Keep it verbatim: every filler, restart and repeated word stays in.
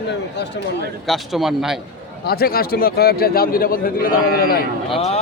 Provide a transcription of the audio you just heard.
Customer নাই। Customer নাই। আছে কাস্টমার কয়েকটা, দাম যেটা বলতে দিলে দাম নাই। আচ্ছা।